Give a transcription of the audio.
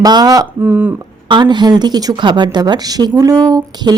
বা আনহেলদি কিছু খাবার দাবার, সেগুলো খেলে।